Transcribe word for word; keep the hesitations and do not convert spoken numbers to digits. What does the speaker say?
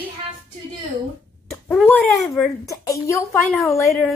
We have to do whatever. You'll find out later.